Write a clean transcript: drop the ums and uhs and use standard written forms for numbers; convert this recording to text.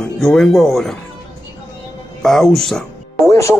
Yo vengo ahora. Pausa. Wilson.